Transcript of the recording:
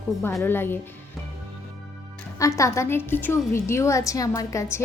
খুব ভালো লাগে। আর তাতানের কিছু ভিডিও আছে আমার কাছে।